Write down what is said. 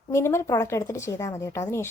Minimal product എടുത്തിട്ട് ചെയ്താൽ മതി കേട്ടോ. അതിനുശേഷം.